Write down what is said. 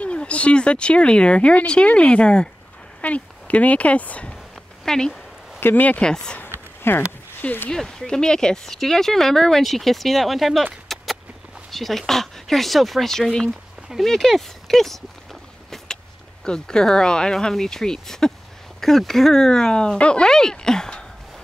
She's a cheerleader. You're a cheerleader. Penny. Give me a kiss. Penny. Give me a kiss. Here. You have treats. Give me a kiss. Do you guys remember when she kissed me that one time? Look. She's like, oh, you're so frustrating. Give me a kiss. Kiss. Good girl. I don't have any treats. Good girl. Oh, wait.